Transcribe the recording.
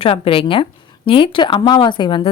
பிறைங்க. நேற்று அமாவாசை வந்து.